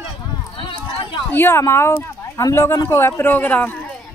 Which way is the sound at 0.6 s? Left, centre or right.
Left.